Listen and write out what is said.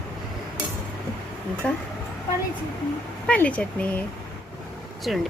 ఇంకా పల్లి చట్నీ. చూడండి.